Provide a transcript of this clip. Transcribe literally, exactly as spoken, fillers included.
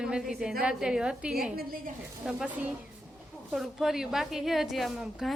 મેં કીધું દાંતેરી હતી નહીં, તો પછી થોડુંક ફર્યું બાકી છે હજી આમાં.